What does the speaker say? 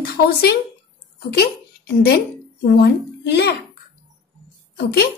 1000, okay, and then 1 lakh. Okay.